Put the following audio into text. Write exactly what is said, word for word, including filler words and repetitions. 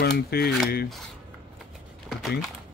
Twenty, I think.